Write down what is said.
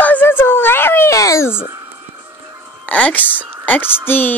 That's hilarious! X, X D.